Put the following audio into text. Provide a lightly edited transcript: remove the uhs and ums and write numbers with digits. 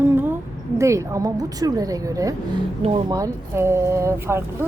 Değil ama bu türlere göre normal farklı.